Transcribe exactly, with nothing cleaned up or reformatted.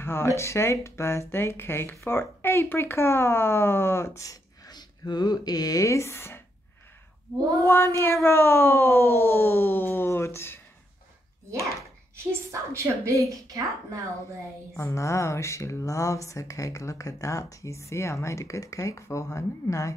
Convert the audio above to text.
Heart-shaped birthday cake for Apricot, who is one year old. Yep, she's such a big cat nowadays. I know, she loves her cake. Look at that. You see, I made a good cake for her, didn't I?